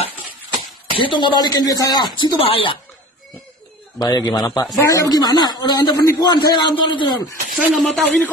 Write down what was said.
Situ nggak balikin duit saya, situ bahaya. Bahaya gimana, Pak? Bahaya bagaimana? Udah Anda penipuan, saya kantor itu. Saya nggak mau tahu ini.